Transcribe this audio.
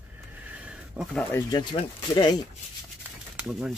Welcome back, ladies and gentlemen. Today we're going